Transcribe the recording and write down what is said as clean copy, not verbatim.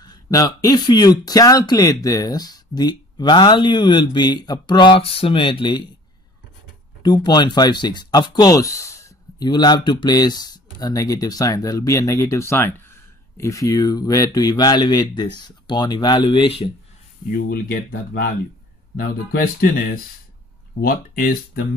Now, if you calculate this, the value will be approximately 2.56. Of course, you will have to place a negative sign. There will be a negative sign. If you were to evaluate this, upon evaluation, you will get that value. Now the question is, what is the